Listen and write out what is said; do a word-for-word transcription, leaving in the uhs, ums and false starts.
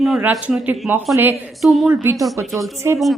রাজনৈতিক মহলে তুমুল বিতর্ক চলছে এবং।